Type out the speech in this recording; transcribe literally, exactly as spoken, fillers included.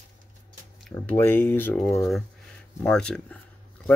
Or Blaze or Martin.